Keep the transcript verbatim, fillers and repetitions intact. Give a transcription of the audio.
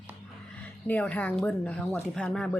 แนวทางเบิ้ลนะคะงวดที่ผ่านมาเบิ้ล